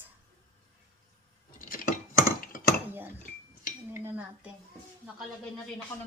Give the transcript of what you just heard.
Ayan. Ano na natin. Nakalagay na rin ako ng